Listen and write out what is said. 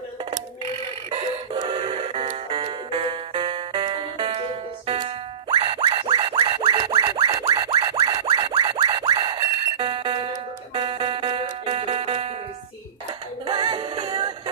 When I look in the mirror, I can feel love and I myself, and I know I did this just disgusted with the whole thing. When I look at myself in the mirror and don't like what I see, I know I did.